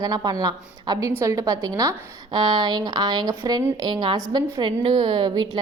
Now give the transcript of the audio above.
எதனா பண்ணலாம் அப்படின்னு சொல்லிட்டு பார்த்தீங்கன்னா எங்கள் ஹஸ்பண்ட் ஃப்ரெண்டு வீட்டில்.